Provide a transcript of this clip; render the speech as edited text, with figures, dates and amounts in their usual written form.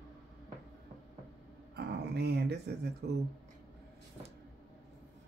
Oh man, this isn't cool.